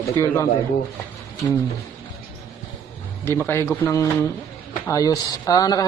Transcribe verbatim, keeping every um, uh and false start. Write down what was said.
Fuel pump eh. Bago. Hmm. Di makahigop ng ayos. Ah, naka